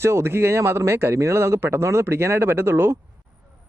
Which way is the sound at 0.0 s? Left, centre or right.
Right.